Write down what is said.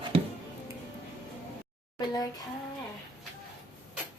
ไปเลยค่ะ